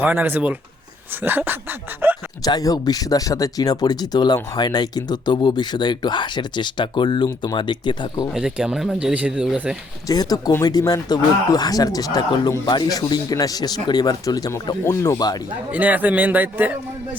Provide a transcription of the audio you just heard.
হয় না গেছে বল। যাই হোক, বিশ্বদার সাথে চিনা পরিচিত হলাম হয় নাই, কিন্তু তবুও বিশ্বদা একটু হাসের চেষ্টা করলুম, তোমা দেখতে থাকো। এই যে ক্যামেরাম্যান যেদি সেদি দৌড়াছে। যেহেতু কমেডি ম্যান, তবুও একটু হাসার চেষ্টা করলুম। বাড়ি শুটিং কেনা শেষ করে এবার চলে যাবো একটা অন্য বাড়ি। এনে আছে মেন দায়িত্বে।